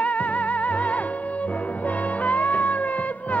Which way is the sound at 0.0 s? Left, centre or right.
Left.